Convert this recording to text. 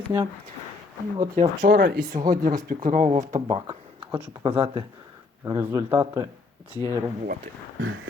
І от я вчора і сьогодні розпікіровував табак. Хочу показати результати цієї роботи.